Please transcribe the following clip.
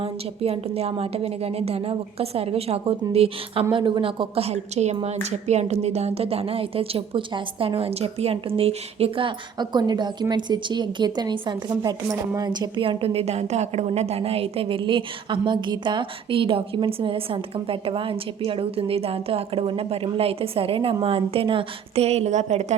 అని చెప్పి అంటుంది. ఆ మాట వినగానే ధన ఒక్కసారిగా షాక్ అవుతుంది. అమ్మ నువ్వు నాకు ఒక్క హెల్ప్ చేయమ్మా అని చెప్పి అంటుంది. దాంతో ధన అయితే చెప్పు చేస్తాను అని చెప్పి అంటుంది. ఇక కొన్ని డాక్యుమెంట్స్ ఇచ్చి గీతని సంతకం పెట్టమనమ్మా అని చెప్పి అంటుంది. దాంతో అక్కడ ఉన్న ధన అయితే వెళ్ళి అమ్మ గీత ఈ డాక్యుమెంట్స్ మీద సంతకం పెట్టవా అని చెప్పి అడుగుతుంది. దాంతో అక్కడ ఉన్న పరిమళ అయితే సరేనమ్మా అంతేనా తేలుగా పెడతాను.